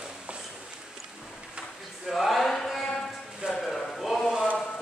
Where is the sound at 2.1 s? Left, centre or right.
Centre.